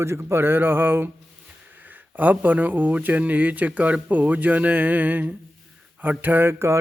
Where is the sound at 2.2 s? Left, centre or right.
Right.